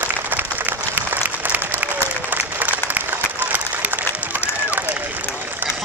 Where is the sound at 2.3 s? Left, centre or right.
Right.